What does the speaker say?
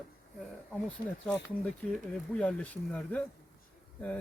Amos'un etrafındaki bu yerleşimlerde.